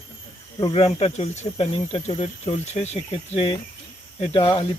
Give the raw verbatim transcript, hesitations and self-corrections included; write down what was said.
প্রোগ্রামটা চলছে, প্ল্যানিংটা চলে চলছে, সেক্ষেত্রে এটা আলি।